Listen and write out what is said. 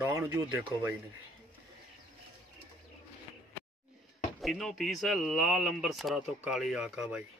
उड़ान जो देखो भाई ने, तीनों पीस है लाल अंबर सरा तो काली आका भाई।